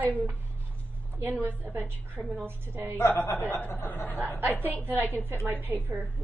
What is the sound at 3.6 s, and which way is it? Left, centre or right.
Speech, left.